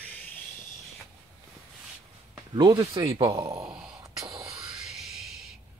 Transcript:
로드 세이버.